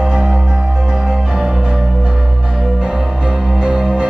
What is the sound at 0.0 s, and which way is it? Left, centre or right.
Music, centre.